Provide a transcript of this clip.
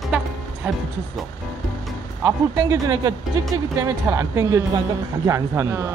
딱 잘 붙였어. 앞으로 당겨주니까 찍찍이 때문에 잘 안 당겨주니까 각이 안 사는 거야.